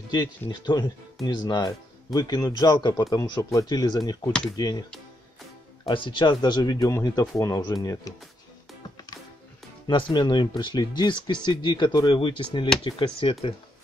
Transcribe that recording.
Деть никто не знает. Выкинуть жалко, потому что платили за них кучу денег. А сейчас даже видеомагнитофона уже нету. На смену им пришли диски CD, которые вытеснили эти кассеты.